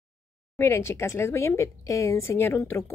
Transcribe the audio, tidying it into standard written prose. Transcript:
Miren, chicas, les voy a enseñar un truco.